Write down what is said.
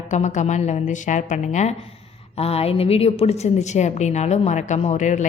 மறக்காமல் கமெண்டில் வந்து ஷேர் பண்ணுங்கள். இந்த வீடியோ பிடிச்சிருந்துச்சு அப்படின்னாலும் மறக்காமல் ஒரே ஒரு